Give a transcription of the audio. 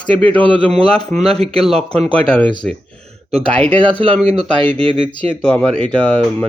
আজকের ভিডিওটা হলো যে মুনাফিকের লক্ষণ কয়টা রয়েছে। তো গাইডে যা ছিল আমি কিন্তু তাই দিয়ে দিচ্ছি। তো আমার এটা।